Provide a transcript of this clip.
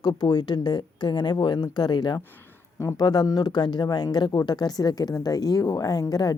ഒക്കെ പോയിട്ടുണ്ട്. ഒക്കെ എങ്ങനെ പോയെന്ന് എനിക്കറിയില്ല. അപ്പോൾ അതൊന്നും എടുക്കാൻ പറ്റില്ല. ഭയങ്കര കൂട്ടക്കരച്ചിലൊക്കെ ഇരുന്നിട്ട് ഈ ഭയങ്കര.